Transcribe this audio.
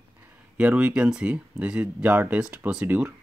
Here we can see this is jar test procedure.